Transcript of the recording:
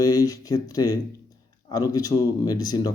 এই ক্ষেত্রে আরও কিছু মেডিসিন।